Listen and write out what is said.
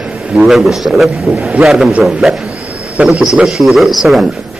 Bir yol göstererek yardımcı oldular. Ben ikisi de şiiri seven.